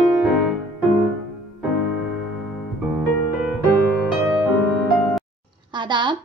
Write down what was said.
आदाब।